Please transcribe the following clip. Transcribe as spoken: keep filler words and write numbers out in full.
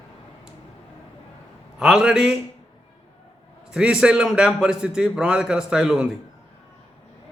Already Srisailam dam పరిస్థితి ప్రమాదకర స్థాయిలో ఉంది.